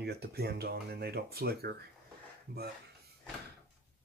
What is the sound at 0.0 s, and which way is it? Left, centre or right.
Speech, right.